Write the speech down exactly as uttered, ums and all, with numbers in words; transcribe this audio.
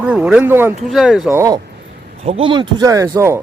오랜 동안 투자해서 거금을 투자해서.